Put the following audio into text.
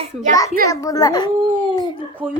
Yaptım. Buna. Oo, bu koyu.